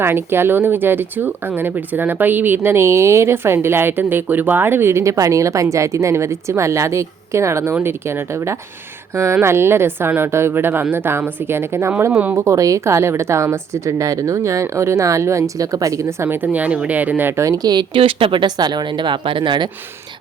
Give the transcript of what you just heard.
കാണിക്കാമല്ലോ എന്ന് വിചാരിച്ചു, അങ്ങനെ പിടിച്ചതാണ്. അപ്പോൾ ഈ വീടിന്റെ നേരെ ഫ്രണ്ടിലായിട്ട് എന്തേ ഒരുപാട് വീടിന്റെ പണികൾ പഞ്ചായത്തിൽ നിന്ന് അനുവദിച്ചും അല്ലാതെയൊക്കെ നടന്നുകൊണ്ടിരിക്കുകയാണ് കേട്ടോ. ഇവിടെ നല്ല രസമാണ് കേട്ടോ ഇവിടെ വന്ന് താമസിക്കാനൊക്കെ. നമ്മൾ മുമ്പ് കുറേ കാലം ഇവിടെ താമസിച്ചിട്ടുണ്ടായിരുന്നു. ഞാൻ ഒരു 4-ലോ 5-ലൊക്കെ പഠിക്കുന്ന സമയത്ത് ഞാൻ ഇവിടെ ആയിരുന്നു കേട്ടോ. എനിക്ക് ഏറ്റവും ഇഷ്ടപ്പെട്ട സ്ഥലമാണ് എന്റെ വാപ്പാരനാട്.